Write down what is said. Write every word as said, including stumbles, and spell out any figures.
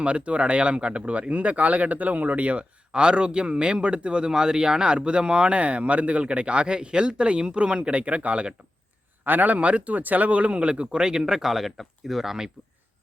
மருத்துவர் அடையாளம் காட்டப்படுவார். இந்த காலகட்டத்தில் உங்களுடைய ஆரோக்கியம் மேம்படுத்துவது மாதிரியான அற்புதமான மருந்துகள் கிடைக்கும். ஆக ஹெல்த்தில் இம்ப்ரூவ்மெண்ட் கிடைக்கிற காலகட்டம். அதனால் மருத்துவ செலவுகளும் உங்களுக்கு குறைகின்ற காலகட்டம். இது ஒரு அமைப்பு.